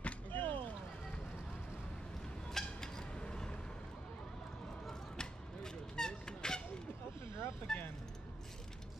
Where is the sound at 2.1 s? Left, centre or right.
Centre.